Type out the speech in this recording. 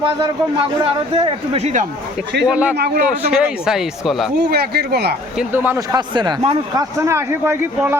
বাজার কম, মাগুরা আড়তে একটু বেশি দাম, সেই জন্য মাগুরা কলা তো সেই আড়তে বাড়াবো। সাইজ কলা, খুব একের কলা, কিন্তু মানুষ খাচ্ছে না। মানুষ খাচ্ছে না, আসে কয় কি কলা।